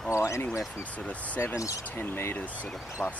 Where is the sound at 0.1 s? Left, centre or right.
Left.